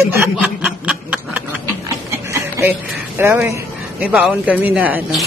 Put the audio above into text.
Eh, alam mo, may baon kami na ano.